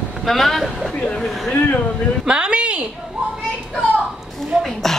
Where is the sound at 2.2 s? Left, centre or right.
Centre.